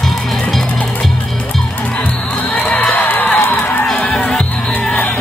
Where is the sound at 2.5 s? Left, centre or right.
Left.